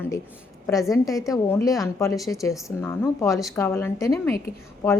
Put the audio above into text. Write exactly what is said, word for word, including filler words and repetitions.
Present అయితే only అన్పాలిషే చేస్తున్నాను. Polish కావాలంటేనే making polish.